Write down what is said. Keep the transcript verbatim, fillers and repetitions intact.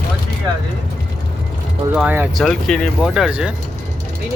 પહોંચી ગયા છે. તો જો અહીંયા ઝલકીની બોર્ડર છે.